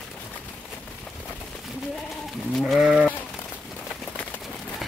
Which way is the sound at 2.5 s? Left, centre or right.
Centre.